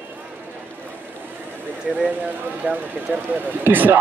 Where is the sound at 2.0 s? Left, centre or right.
Right.